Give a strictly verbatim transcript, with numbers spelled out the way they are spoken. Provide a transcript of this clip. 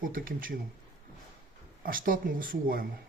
От таким чином. А штатну висуваємо.